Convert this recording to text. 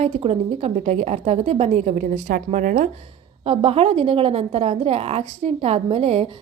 ಮಾಹಿತಿ ಕೂಡ ನಿಮಗೆ ಕಂಪ್ಲೀಟಾಗಿ ಅರ್ಥ ಆಗುತ್ತೆ. ಬನ್ನಿ, ಈಗ ವಿಡಿಯೋನ ಸ್ಟಾರ್ಟ್ ಮಾಡೋಣ. ಬಹಳ ದಿನಗಳ ನಂತರ, ಅಂದರೆ ಆಕ್ಸಿಡೆಂಟ್ ಆದಮೇಲೆ.